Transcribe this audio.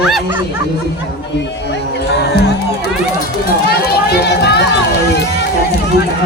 นี่อายุ13 ปีครับ ขอบคุณพี่น้องครับขอบคุณกำลังใจจากผู้